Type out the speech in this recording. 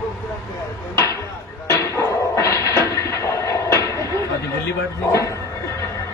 हाँ जी, बुल्ली बाट।